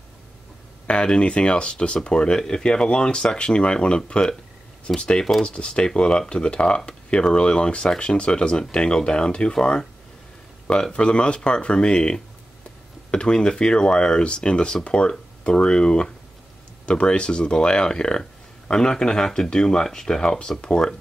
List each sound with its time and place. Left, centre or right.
0.8 s speech: centre